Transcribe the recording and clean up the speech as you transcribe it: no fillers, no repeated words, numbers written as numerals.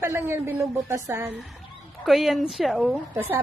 Pa lang yan binubutasan. Kuyan siya, oh. Tapos.